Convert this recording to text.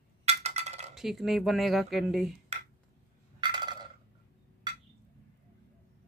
ठीक नहीं बनेगा कैंडी।